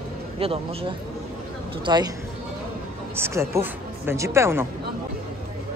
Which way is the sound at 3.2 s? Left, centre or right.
Centre.